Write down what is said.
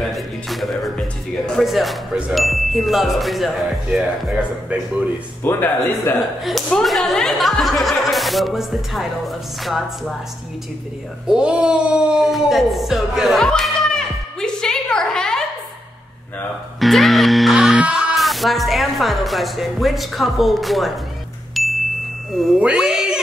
That you two have ever been to together? Brazil. Brazil. He loves Brazil. Heck yeah, they got some big booties. Bunda Linda. Bunda Linda. What was the title of Scott's last YouTube video? Oh! That's so good. Oh, I got it! We shaved our heads? No. Damn it! Last and final question. Which couple won? We